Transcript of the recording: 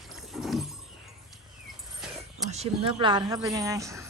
ลองชิมเนื้อปลานะครับเป็นยังไง